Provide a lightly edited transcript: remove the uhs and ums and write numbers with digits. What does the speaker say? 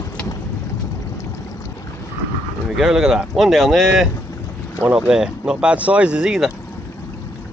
Here we go, look at that. One down there, one up there. Not bad sizes either.